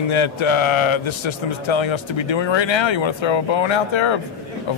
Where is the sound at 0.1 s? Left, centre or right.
Left.